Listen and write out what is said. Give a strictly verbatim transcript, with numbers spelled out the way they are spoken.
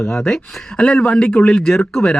ആകാതെ അല്ലെങ്കിൽ വണ്ടിക്കുള്ളിൽ ജെർക്ക് വരാ.